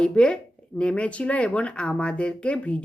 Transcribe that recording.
লাইভে নেমেছিল এবং আমাদেরকে ভিডিও।